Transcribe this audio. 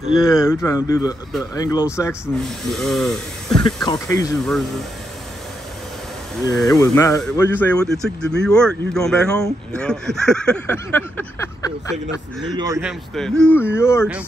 Yeah, we're trying to do the Anglo-Saxon, the Caucasian version. Yeah, it was not. What did you say? It took you to New York? You going back home? Yeah. It was taking us to New York, Hempstead. New York.